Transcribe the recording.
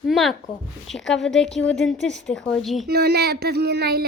Mako. Ciekawe, do jakiego dentysty chodzi. No pewnie najlepiej.